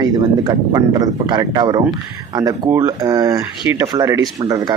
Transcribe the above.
இது வந்து கட் பண்ணுறது இப்போ கரெக்டாக வரும். அந்த கூல் ஹீட்டை ஃபுல்லாக ரெடியூஸ் பண்ணுறதுக்காக.